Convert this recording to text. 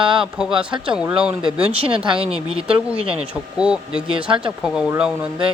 버가 살짝 올라오는데, 면치는 당연히 미리 떨구기 전에 줬고, 여기에 살짝 버가 올라오는데.